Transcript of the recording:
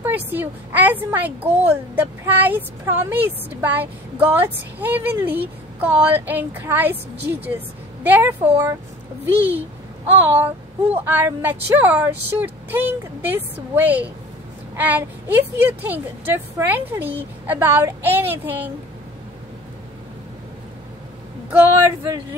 Pursue as my goal the prize promised by God's heavenly call in Christ Jesus. Therefore, we all who are mature should think this way. And if you think differently about anything, God will